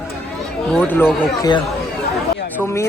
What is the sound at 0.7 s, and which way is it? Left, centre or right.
A man's voice, centre.